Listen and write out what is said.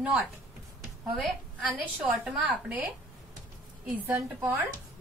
Not. હવે આને શોર્ટમાં આપણે ઇઝન્ટ પણ.